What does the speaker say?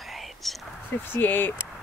Alright, 58.